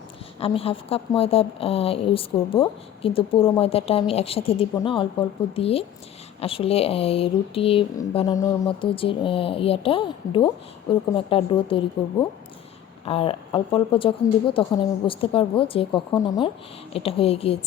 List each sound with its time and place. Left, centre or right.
0.3 s speech: left
13.1 s speech: left